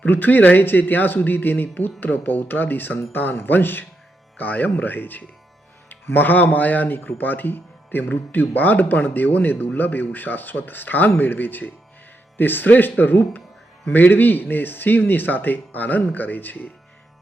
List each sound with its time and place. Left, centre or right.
0.0 s speech: left